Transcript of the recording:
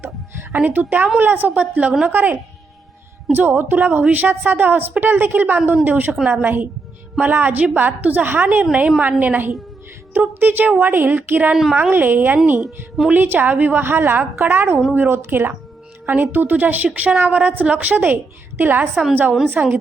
आणि तू त्या मुलासोबत लग्न करेल जो तुला भविष्यात साधं हॉस्पिटल देखील बांधून देऊ शकणार नाही. मला अजिबात तुझा हा निर्णय मान्य नाही. तृप्तीचे वडील किरण मांगले यांनी मुलीच्या विवाहाला कडाडून विरोध केला आणि तू तुझ्या शिक्षणावरच लक्ष दे, तिला समजावून सांगितलं.